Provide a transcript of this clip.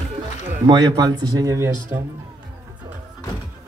Moje palce się nie mieszczą.